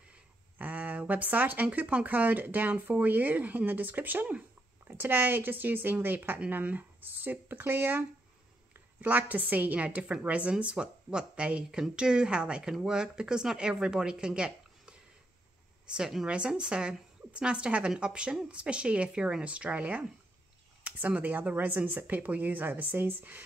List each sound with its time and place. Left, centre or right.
0.1 s speech: centre
9.0 s a woman's voice: centre